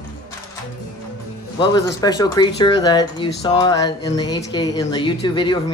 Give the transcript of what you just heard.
What was the special creature that you saw in the HK in the YouTube video from